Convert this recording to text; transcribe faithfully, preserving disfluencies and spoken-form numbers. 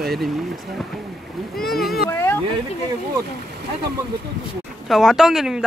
이름이 예, 이렇게 하고 해산물도 떠주고. 자, 왔던 길입니다.